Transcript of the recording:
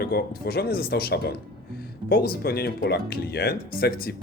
Którego utworzony został szablon. Po uzupełnieniu pola klient w sekcji